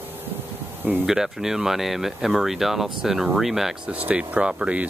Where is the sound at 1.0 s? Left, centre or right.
Centre.